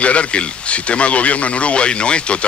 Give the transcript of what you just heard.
Aclarar que el sistema de gobierno en Uruguay no es totalmente